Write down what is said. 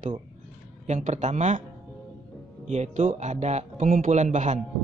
Yang pertama yaitu ada pengumpulan bahan.